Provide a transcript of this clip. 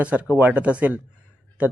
सारखं वाटत असेल तर.